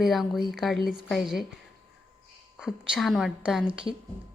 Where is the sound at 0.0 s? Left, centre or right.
Centre.